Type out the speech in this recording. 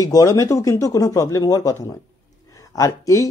গরমেতেও কিন্তু কোনো প্রবলেম হওয়ার কথা নয়। আর এই